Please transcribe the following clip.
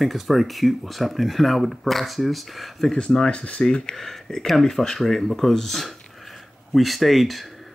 Think it's very cute what's happening now with the prices. I think it's nice to see. It can be frustrating because we stayed.